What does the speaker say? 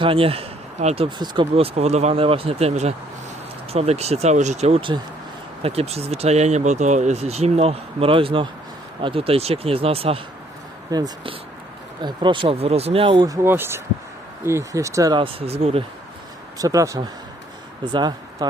Ale to wszystko było spowodowane właśnie tym, że człowiek się całe życie uczy. Takie przyzwyczajenie, bo to jest zimno, mroźno, a tutaj cieknie z nosa, więc proszę o wyrozumiałość i jeszcze raz z góry przepraszam za.